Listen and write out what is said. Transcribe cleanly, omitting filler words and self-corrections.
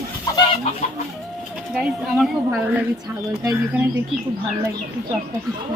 Guys, আমার খুব ভালো লাগে ছাগল, তাই যেখানে দেখি খুব ভালো লাগে, একটু চটকা।